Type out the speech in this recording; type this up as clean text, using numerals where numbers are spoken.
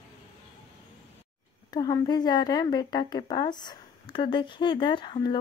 तो हम भी जा रहे हैं बेटा के पास। तो देखिए इधर हम लोग।